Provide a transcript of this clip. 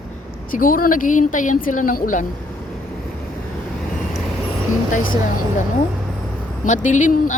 Siguro naghihintay yan sila ng ulan. Hintay sila ng ulan, oh. Madilim.